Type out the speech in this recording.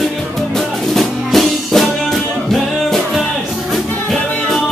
Cheeseburger in paradise. Heaven.